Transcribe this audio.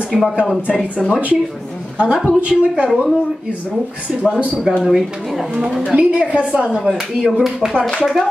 Вокалом «Царица ночи» она получила корону из рук Светланы Сургановой. Лилия Хасанова и ее группа «Парк Шагал»